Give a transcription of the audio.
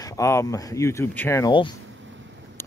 YouTube channel.